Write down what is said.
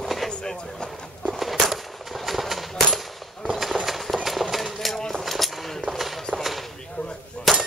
Nice sights work. Counter the spite of the recoil.